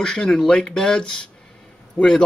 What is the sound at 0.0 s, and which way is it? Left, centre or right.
Speech, centre.